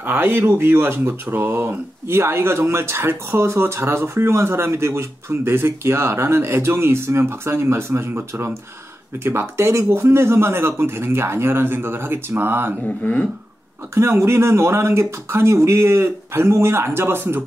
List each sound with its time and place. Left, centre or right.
0.0 s speech: right
12.8 s speech: left
13.9 s speech: right